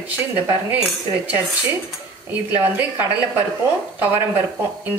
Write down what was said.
வச்சு இந்த பாருங்க எடுத்து வச்சாச்சு. இதில் வந்து கடலை பருப்பும் துவரம் பருப்பும் இந்த